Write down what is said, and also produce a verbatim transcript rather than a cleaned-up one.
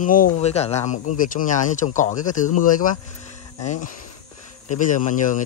Ngô với cả làm một công việc trong nhà như trồng cỏ cái các thứ mưa ấy các bác. Đấy. Thế bây giờ mà nhờ người